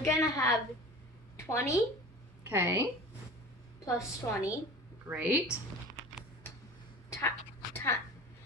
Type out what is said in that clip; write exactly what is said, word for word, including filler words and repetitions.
We're gonna have twenty. Okay. Plus twenty. Great. Ti- ti-